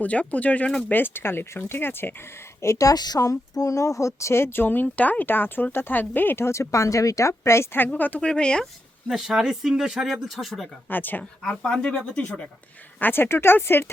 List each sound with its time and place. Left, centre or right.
0.0 s speech: left
0.9 s speech: left
2.6 s a woman's voice: left
2.8 s speech: left
7.9 s speech: left
8.2 s speech: centre
9.0 s speech: centre
10.8 s speech: left
11.2 s speech: centre
11.9 s speech: left
13.0 s speech: left